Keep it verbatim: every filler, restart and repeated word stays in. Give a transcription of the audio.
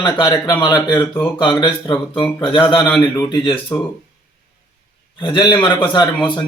కార్యక్రమాల పేరుతో కాంగ్రెస్ ప్రభుత్వం ప్రజాధనాన్ని లూటీ చేస్తూ ప్రజల్ని మరొకసారి మోసం.